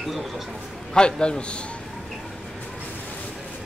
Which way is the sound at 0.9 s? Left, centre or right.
Left.